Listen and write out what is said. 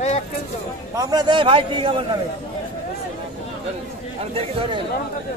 আমরা দেয় ভাই ঠিক আমার নামে।